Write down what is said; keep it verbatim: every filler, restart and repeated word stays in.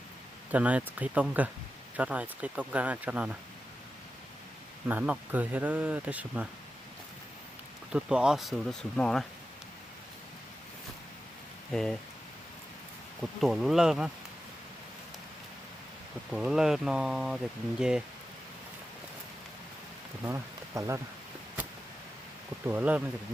Cho nó khi tông cơ, cho nó khi tông cơ cho nó nè, nó nó cơ thế đó, thế mà tôi tôi ở sử nó sử nó nè, ê, của tổ lú lơ nó, của tổ lú lơ nó thì cũng dê, của nó nè, bảo lơ của tổ lơ nó thì.